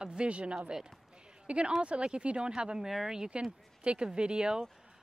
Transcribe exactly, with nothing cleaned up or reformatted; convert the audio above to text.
a vision of it. You can also, like if you don't have a mirror, you can take a video.